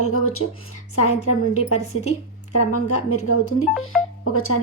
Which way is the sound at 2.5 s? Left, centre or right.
Left.